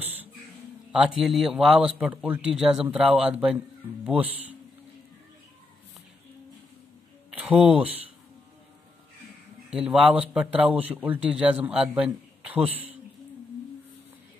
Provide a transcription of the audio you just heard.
اتھ ییٚلہِ یہِ واوس پٮ۪ٹھ اُلٹی جزم ترٛاوو، اتھ بنہِ بُس۔ تھوس۔ ییٚلہِ واوس پٮ۪ٹھ ترٛاووس یہِ اُلٹی جزم، اتھ بنہِ تھُس۔